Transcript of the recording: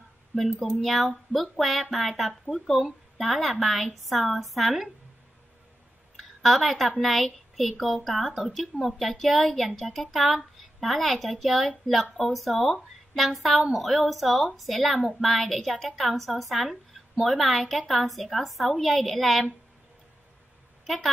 Mình cùng nhau bước qua bài tập cuối cùng, đó là bài so sánh. Ở bài tập này thì cô có tổ chức một trò chơi dành cho các con, đó là trò chơi lật ô số. Đằng sau mỗi ô số sẽ là một bài để cho các con so sánh. Mỗi bài các con sẽ có 6 giây để làm. Các con.